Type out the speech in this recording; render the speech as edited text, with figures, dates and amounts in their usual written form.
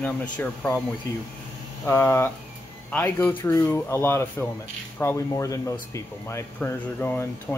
I'm going to share a problem with you. I go through a lot of filament, probably more than most people. My printers are going 20.